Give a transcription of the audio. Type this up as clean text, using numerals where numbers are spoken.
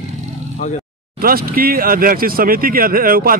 Trust की अध्यक्ष, इस समिति के उपाध्यक्ष।